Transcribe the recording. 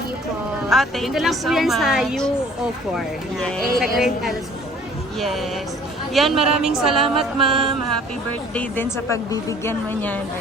Ah, thank you Dito lang po so yan sa much. UO4. Yes. Sa Great Alice po. Yes. Yan, maraming salamat, ma'am. Happy birthday din sa pagbibigyan mo niyan.